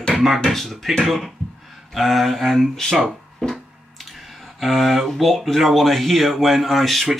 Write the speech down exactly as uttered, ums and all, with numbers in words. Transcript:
Magnets of the pickup. Uh, and so, uh, what did I want to hear when I switched?